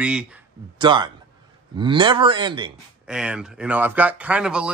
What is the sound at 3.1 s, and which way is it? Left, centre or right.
Speech, centre.